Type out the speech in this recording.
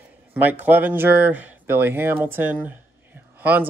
Mike Clevinger, Billy Hamilton, Hans